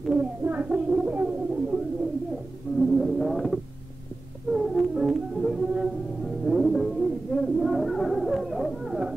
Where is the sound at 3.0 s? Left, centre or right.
Centre.